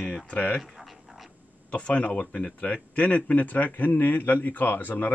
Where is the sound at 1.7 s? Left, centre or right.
Left.